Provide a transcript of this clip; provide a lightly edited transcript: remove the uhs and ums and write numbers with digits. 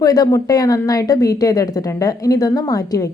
ഇപ്പോൾ ഇത് മുട്ട ഞാൻ നന്നായിട്ട് ബീറ്റ് ചെയ്തെടുത്തിട്ടുണ്ട്. ഇനി ഇതൊന്ന് മാറ്റി വെക്കാം.